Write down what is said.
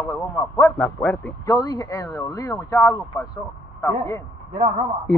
Huevón más fuerte. Más fuerte. Yo dije, en el Olino, muchacho, algo pasó también. Y